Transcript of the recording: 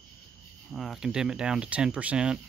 I can dim it down to 10%.